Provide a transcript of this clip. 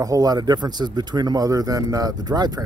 A whole lot of differences between them other than the drivetrain.